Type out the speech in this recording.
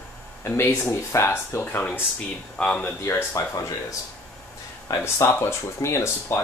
Amazingly fast pill counting speed on the DRX500 is. I have a stopwatch with me and a supply